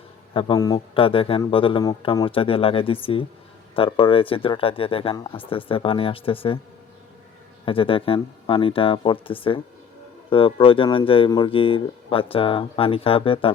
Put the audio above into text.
এবং মুখটা দেখেন, বোতলের মুখটা মোর্চা দিয়ে লাগাই দিচ্ছি। তারপরে ছিদ্রটা দিয়ে দেখেন আস্তে আস্তে পানি আসতেছে। এই যে দেখেন পানিটা পড়তেছে। তো প্রয়োজন অনুযায়ী মুরগির বাচ্চা পানি খাবে।